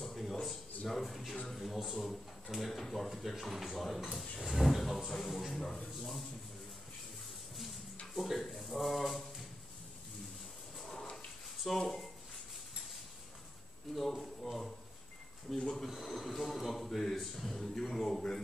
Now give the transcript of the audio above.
Something else, another feature, and also connected to architectural design and outside of motion graphics. Okay. So, you know, I mean, what we talked about today is, I mean, even though when